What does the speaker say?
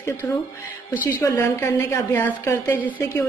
के थ्रू उस चीज़ को लर्न करने का अभ्यास करते हैं, जिससे कि वो।